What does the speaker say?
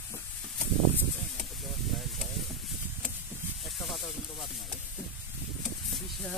একটা পাতাও কিন্তু বাদ নাই।